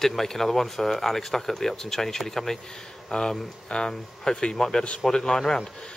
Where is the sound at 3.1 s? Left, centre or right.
Centre.